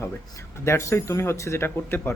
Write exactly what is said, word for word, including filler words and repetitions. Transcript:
হবে। That's why তুমি হচ্ছে যেটা করতে পারো।